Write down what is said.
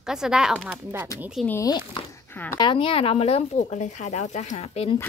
ก็จะได้ออกมาเป็นแบบนี้ทีนี้ หาแล้วเนี่ยเรามาเริ่มปลูกกันเลยค่ะเราจะหาเป็น